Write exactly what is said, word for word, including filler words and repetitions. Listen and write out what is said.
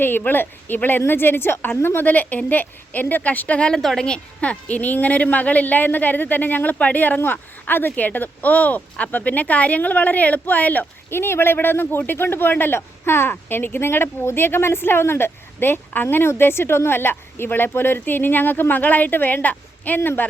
ഇവള് ഇവളെന്ന് ജനിച്ചോ അന്ന് മുതൽ എന്റെ എന്റെ കഷ്ടകാലം തുടങ്ങി. ഇനി ഇങ്ങനെ ഒരു മകളില്ല എന്ന് കരുതി തന്നെ ഞങ്ങൾ പടിയിറങ്ങുക. അത് കേട്ടതും ഓ അപ്പം പിന്നെ കാര്യങ്ങൾ വളരെ എളുപ്പമായല്ലോ, ഇനി ഇവളെ ഇവിടെ ഒന്നും കൂട്ടിക്കൊണ്ട് പോകണ്ടല്ലോ. ഹാ എനിക്ക് നിങ്ങളുടെ പൂതിയൊക്കെ മനസ്സിലാവുന്നുണ്ട്. ദേ അങ്ങനെ ഉദ്ദേശിച്ചിട്ടൊന്നുമല്ല, ഇവളെ പോലെ ഒരുത്തി ഇനി ഞങ്ങൾക്ക് മകളായിട്ട് വേണ്ട എന്നും പറഞ്ഞു.